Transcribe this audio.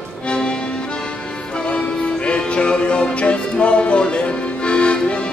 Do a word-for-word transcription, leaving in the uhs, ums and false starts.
Sem srečal jo čez mnogo let.